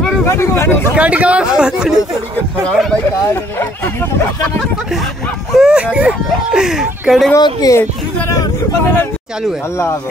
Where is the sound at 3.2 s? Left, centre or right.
Left.